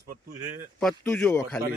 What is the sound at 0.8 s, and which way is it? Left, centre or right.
Speech, centre.